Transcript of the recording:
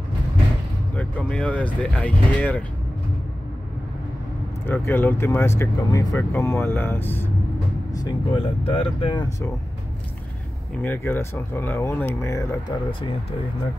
No he comido desde ayer. Creo que la última vez que comí fue como a las 5 de la tarde. Y mire qué horas son, son las 1:30 de la tarde siguiente día. No he